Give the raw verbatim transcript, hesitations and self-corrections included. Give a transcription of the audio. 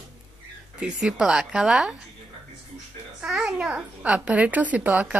Ty si plakala? Áno. A prečo si plakala?